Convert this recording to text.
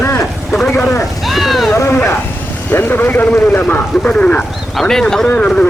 இந்த பைக்காரு வராதியா? எந்த பைக் அனுமதி இல்லாமா நிப்பாட்டிருங்க. அப்படியே. முறையா நடந்து.